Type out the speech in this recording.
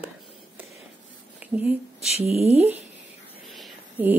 ये G.